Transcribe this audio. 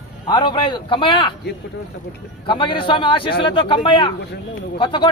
ఆరో ప్రైజ్ కమ్మయ్య, కంబగిరి స్వామి ఆశీస్సులతో కమ్మయ్య, కొత్తకోట.